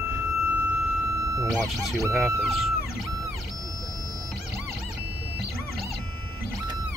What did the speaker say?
And watch and see what happens.